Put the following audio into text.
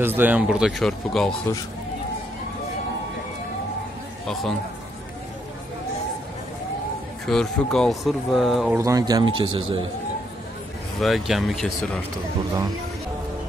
Dayan, burada körpü qalxır. Baxın. Körpü qalxır və oradan gəmi keçəcək. Və gəmi keçir artıq buradan.